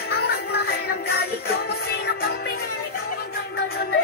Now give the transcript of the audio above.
Ang magmahal ng ganito, kung sino pang pinili ko hanggang gano'n na.